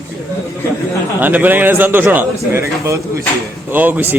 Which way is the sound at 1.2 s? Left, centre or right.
Right.